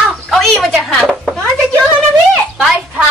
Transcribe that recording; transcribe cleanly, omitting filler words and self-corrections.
เก้าอี้มันจะหัก มันจะยืนนะพี่ ไปพา